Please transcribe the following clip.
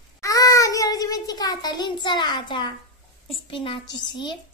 Ah, mi ero dimenticata l'insalata. Gli spinaci, sì.